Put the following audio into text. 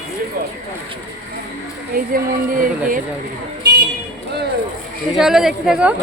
এই যে মন্দিরের গেট। তো চলো দেখতে থাকো।